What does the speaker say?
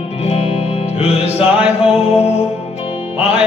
To this I hold my